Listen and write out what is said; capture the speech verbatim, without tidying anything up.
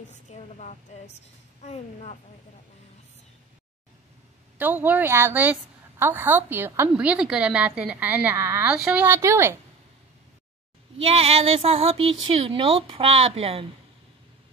Scared about this. I am not very good at math. Don't worry, Atlas. I'll help you. I'm really good at math, and, and I'll show you how to do it. Yeah, Atlas, I'll help you too. No problem.